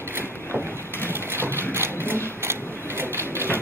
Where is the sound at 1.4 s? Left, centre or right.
Right.